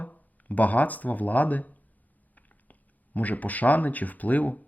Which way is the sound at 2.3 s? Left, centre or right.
Left.